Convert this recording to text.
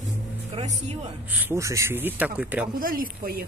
Красиво. Слушай, еще и вид такой прям. А куда лифт поехал?